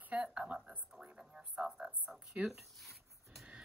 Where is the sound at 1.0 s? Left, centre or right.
Centre.